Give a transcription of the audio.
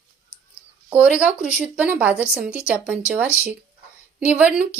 कोरेगाव कृषी उत्पन्न बाजार समितीच्या पंचवार्षिक निवडणुकीत.